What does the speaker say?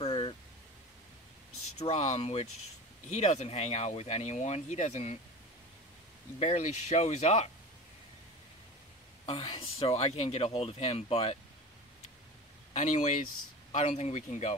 For Strom, which he doesn't hang out with anyone. He barely shows up. So I can't get a hold of him, but anyways, I don't think we can go.